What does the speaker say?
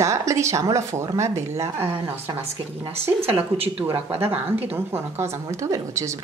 Diciamo la forma della nostra mascherina senza la cucitura qua davanti, dunque una cosa molto veloce.